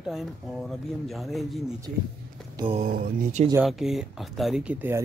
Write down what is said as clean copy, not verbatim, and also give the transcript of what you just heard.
Time और अभी हम जा रहे हैं जी नीचे, तो नीचे जाके अफ्तारी की तैयारी।